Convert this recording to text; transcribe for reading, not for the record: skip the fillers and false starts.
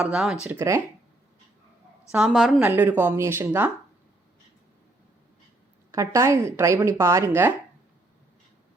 தான் வச்சுருக்கிறேன். சாம்பாரும் நல்ல ஒரு காம்பினேஷன் தான். கட்டாயம் ட்ரை பண்ணி பாருங்கள்.